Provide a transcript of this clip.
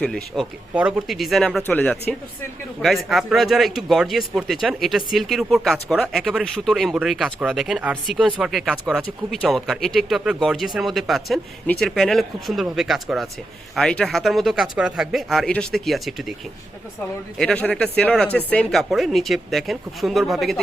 40। ওকে, পরবর্তী ডিজাইন আমরা চলে যাচ্ছি। গাইস, আপনারা যারা একটু গর্জিয়াস পড়তে চান, এটা সিল্কের উপর কাজ করা, একেবারে সুতোর এমব্রয়ডারি কাজ করা দেখেন, আর সিকোয়েন্স ওয়ার্কের কাজ করা আছে, খুবই চমৎকার। এটা একটু আপনার গর্জিয়াসের মধ্যে পাচ্ছেন, নিচের প্যানেলে খুব সুন্দরভাবে কাজ করা আছে, আর এটা হাতার মধ্যেও কাজ করা থাকবে। আর এটার সাথে কি আছে একটু দেখি। এটার সাথে একটা সেলর আছে সেম কাপড়ের, নিচে দেখেন খুব সুন্দরভাবে কিন্তু।